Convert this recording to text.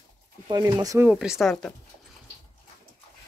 Помимо своего пристарта.